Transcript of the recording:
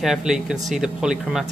Carefully, you can see the polychromatic